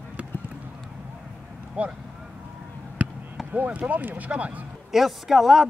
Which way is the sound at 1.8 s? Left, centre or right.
Right.